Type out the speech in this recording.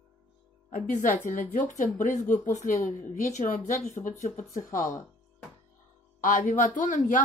Обязательно дегтем брызгаю после вечера, обязательно, чтобы это все подсыхало. А виватоном я